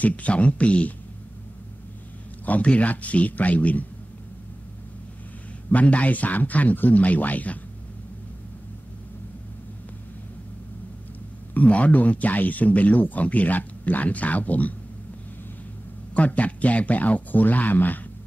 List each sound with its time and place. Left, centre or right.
0.0 s speech: left
2.4 s a man's voice: left
5.7 s speech: left
11.5 s speech: left
16.2 s speech: left